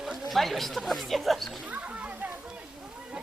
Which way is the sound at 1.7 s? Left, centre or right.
Right.